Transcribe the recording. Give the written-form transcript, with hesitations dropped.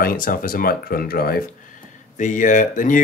Itself as a Micron drive. The new